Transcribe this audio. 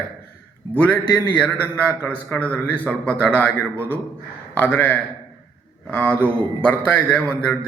Bulletin ಎರಡನ್ನು ಕಳಿಸ್ಕೊಳ್ಳೋದ್ರಲ್ಲಿ ಸ್ವಲ್ಪ ತಡ ಆಗಿರ್ಬೋದು, ಆದರೆ ಅದು ಬರ್ತಾ ಇದೆ ಒಂದೆರಡು.